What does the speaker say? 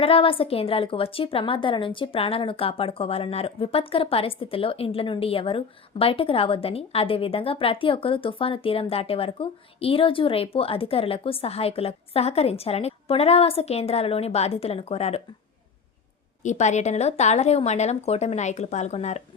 పునరావాస కేంద్రాలకు వచ్చి ప్రమాదాల నుంచి ప్రాణాలను కాపాడుకోవాలన్నారు. విపత్కర పరిస్థితుల్లో ఇండ్ల నుండి ఎవరూ బయటకు రావద్దని, అదేవిధంగా ప్రతి ఒక్కరూ తుఫాను తీరం దాటే వరకు ఈ రోజు రేపు అధికారులకు సహాయకులకు సహకరించాలని పునరావాస కేంద్రాలలోని బాధితులను కోరారు. ఈ పర్యటనలో తాళ్లరేవు మండలం కూటమి నాయకులు పాల్గొన్నారు.